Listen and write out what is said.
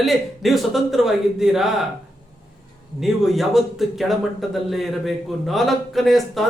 ನೀವು ಸ್ವತಂತ್ರವಾಗಿದ್ದೀರಾ? ನೀವು ಯಾವತ್ತು ಕೆಳಮಟ್ಟದಲ್ಲೇ ಇರಬೇಕು. ನಾಲ್ಕನೇ ಸ್ಥಾನ.